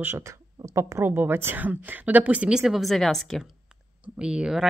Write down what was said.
Может попробовать. Ну, допустим, если вы в завязке и